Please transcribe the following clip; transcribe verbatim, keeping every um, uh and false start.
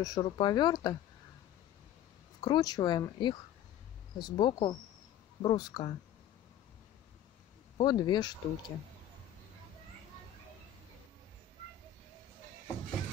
Шуруповерта вкручиваем их сбоку бруска по две штуки.